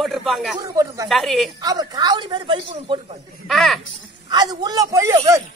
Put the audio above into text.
போட்டிருப்பாங்க. குறுக்கு போட்டிருப்பாங்க. சரி. அப்புறம் காவடி மாதிரி பைப்பு ஒண்ணு போட்டிருப்பாங்க. அது உள்ள போய்.